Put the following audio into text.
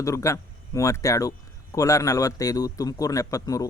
Chitradurga 32, Kolar 45, Tumakuru 73.